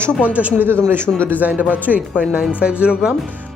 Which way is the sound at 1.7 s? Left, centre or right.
Right.